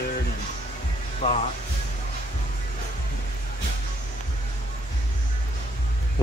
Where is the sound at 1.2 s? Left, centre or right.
Left.